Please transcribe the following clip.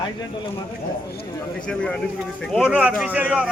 Phone అఫీషియల్గా.